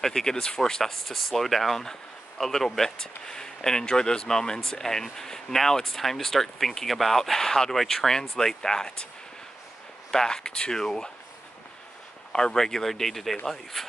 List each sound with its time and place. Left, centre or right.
0.0 s speech: centre
10.1 s speech: centre
12.3 s speech: centre